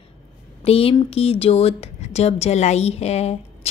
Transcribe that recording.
प्रेम की जोत जब जलाई है।